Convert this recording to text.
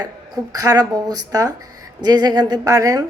খুব খারাপ অবস্থা। যে যেখান থেকে পারেন।